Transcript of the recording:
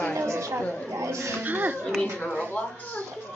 Guys. You mean for Roblox?